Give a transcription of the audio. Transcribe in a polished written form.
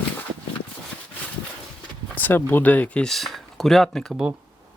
Це буде якийсь курятник або.